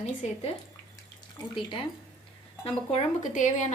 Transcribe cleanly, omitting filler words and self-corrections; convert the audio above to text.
தண்ணி சேர்த்து ஊற்றிட்டேன். நம்ம குழம்புக்கு தேவையான